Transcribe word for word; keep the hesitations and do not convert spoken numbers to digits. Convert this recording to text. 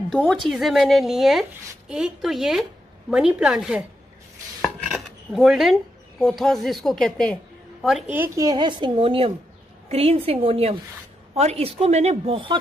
दो चीज़ें मैंने ली हैं, एक तो ये मनी प्लांट है, गोल्डन पोथोस जिसको कहते हैं, और एक ये है syngonium, green syngonium. और इसको मैंने बहुत